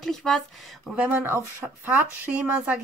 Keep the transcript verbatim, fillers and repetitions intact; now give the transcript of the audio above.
Wirklich was. Und wenn man auf Farbschema, sage